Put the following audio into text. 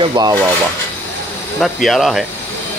वाह वाह वाह, इतना प्यारा है।